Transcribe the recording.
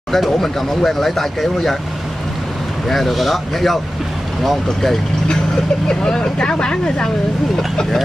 Cái đũa mình cầm không quen lấy tay kéo nó ra. Yeah, được rồi đó, nhét vô. Ngon cực kỳ. Cáo bán hay sao rồi? Yeah.